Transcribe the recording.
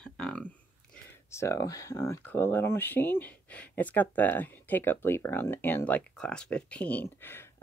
Cool little machine. It's got the take-up lever on the end like a class 15.